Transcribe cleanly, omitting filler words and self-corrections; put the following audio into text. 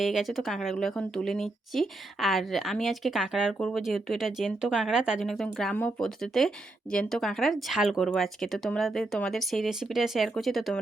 হয়ে গেছে, তো কাঁকড়াগুলো এখন তুলে নিচ্ছি। আর আমি আজকে কাঁকড়ার করবো, যেহেতু এটা জ্যান্ত কাঁকড়া, তার জন্য একদম গ্রাম্য পদ্ধতিতে জ্যান্ত কাঁকড়ার ঝাল করবো আজকে। তো তোমাদের সেই রেসিপিটা শেয়ার করছি, তো তোমরা।